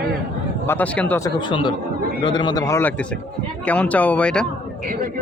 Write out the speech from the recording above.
বাতাস কিন্তু আছে খুব সুন্দর, রোদের মধ্যে ভালো লাগতেছে। কেমন চাও বাবা এটা?